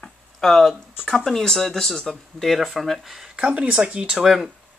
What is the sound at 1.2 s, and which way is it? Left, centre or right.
Speech, centre.